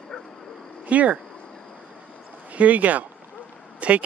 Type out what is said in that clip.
Here. Here you go. Take